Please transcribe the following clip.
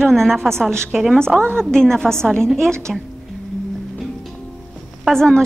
Nafas olish kerak emas, oddiy nafas oling, erkin.